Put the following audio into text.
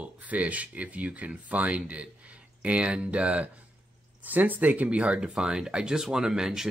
Fish if you can find it. And since they can be hard to find, I just want to mention